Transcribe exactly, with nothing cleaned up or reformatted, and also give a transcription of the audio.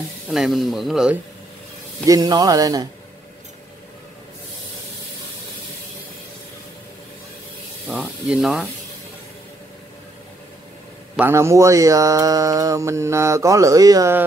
Cái này mình mượn cái lưỡi zin nó là đây nè. Đó, zin nó. Bạn nào mua thì uh, mình uh, có lưỡi. Uh,